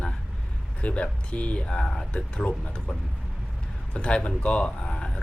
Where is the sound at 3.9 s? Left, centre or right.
Left.